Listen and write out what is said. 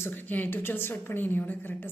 Sukanya YouTube channel start பண்ணி என்னையோட கரெக்டாக.